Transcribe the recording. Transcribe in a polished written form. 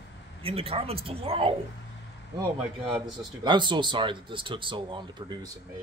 In the comments below. Oh my god, this is stupid. I'm so sorry that this took so long to produce and make.